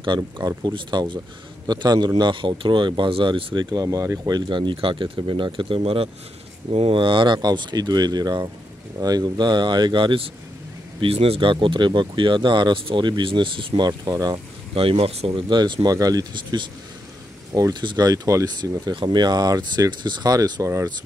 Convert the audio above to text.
კარფურის თავზე. და თან ნახავთ, რომ აი ბაზარის რეკლამა არის ყველგან, იქ აკეთებენ, მაგრამ ნუ არ აყავს ყიდველი რა. აი და აი ეგ არის ბიზნეს გაკოტრება ქვია და არასწორი ბიზნესის მართვა რა. დაიმახსოვრეთ და ეს მაგალითისთვის ყოველთვის გაითვალისწინეთ. ეხლა მე არც ერთის მხარეს ვარ, არც.